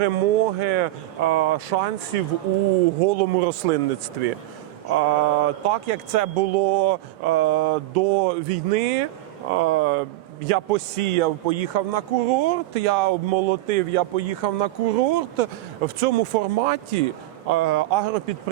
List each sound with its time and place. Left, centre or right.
0.0 s a man's voice: right
4.9 s a man's voice: right
16.0 s a man's voice: right